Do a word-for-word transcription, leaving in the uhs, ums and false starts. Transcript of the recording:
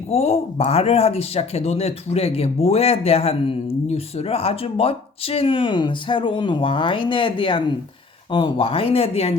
그리고 말을 하기 시작해. 너네 둘에게. 뭐에 대한 뉴스를? 아주 멋진 새로운 와인에 대한 어, 와인에 대한.